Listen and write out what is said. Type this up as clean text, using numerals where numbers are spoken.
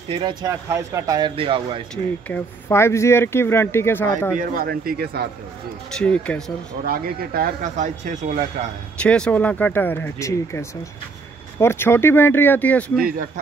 13 6 28 का टायर दिया हुआ है इसमें। ठीक है, 5 ईयर की वारंटी के साथ। 5 ईयर वारंटी के साथ है जी। ठीक है सर। और आगे के टायर का साइज 6 16 का है। 6 16 का टायर है। ठीक है सर। और छोटी बैटरी आती है इसमें? जी,